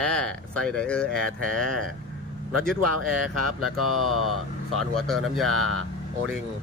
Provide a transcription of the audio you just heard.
ไส้ไดเออร์แอร์แท้ น็อตยึดวาล์วแอร์ครับ แล้วก็ สอนหัวเติมน้ำยา O-ring.